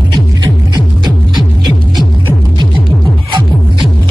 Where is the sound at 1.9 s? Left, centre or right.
Right.